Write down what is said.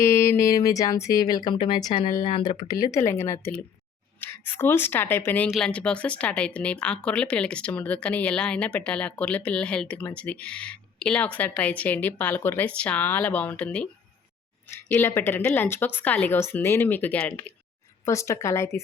నేను మీ Jhansi. Welcome to my channel Andhra Puttillu Telangana Tillu. School start అయిపోయినాయి, ఇంక lunch boxes start అవుతున్నాయి. ఆకుకూరలు పిల్లలకి ఇష్టం ఉండదు, కానీ ఎలా అయినా పెట్టాలి. ఆకుకూరలు పిల్లల హెల్త్కి మంచిది. ఇలా ఒకసారి ట్రై చేయండి. పాలకూర రైస్ చాలా బాగుంటుంది. ఇలా పెట్టారంటే లంచ్ బాక్స్ ఖాళీగా వస్తుంది, నేను మీకు గ్యారంటీ. ఫస్ట్ కళాయి.